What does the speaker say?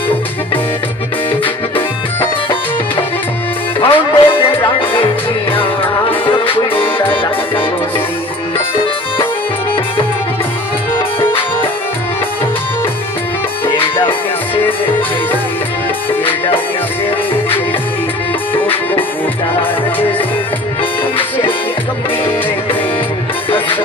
بھونڈے دے رنگ جیہاں کپڑے دا رنگ ہوسی۔ جیڑھا وی سر چیسی، جیڑھا وی سر چیسی، اوکوں ڈار ݙیسوں، کوئی شے دی کمی نہیں۔